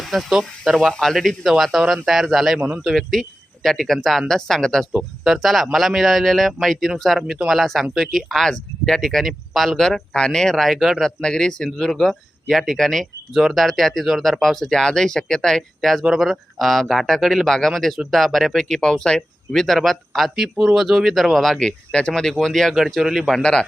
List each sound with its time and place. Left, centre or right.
0.0 s a sound: centre
0.3 s speech: centre
0.9 s speech: centre
2.6 s a man's voice: right
3.0 s speech: centre
11.0 s speech: centre
22.9 s speech: centre
23.4 s speech: centre